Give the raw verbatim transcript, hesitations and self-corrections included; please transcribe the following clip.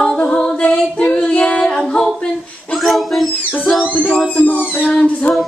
The whole day through, yeah, I'm hoping and coping, but sloping towards some open. I'm just hoping.